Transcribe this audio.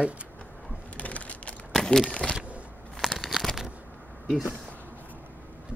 This is.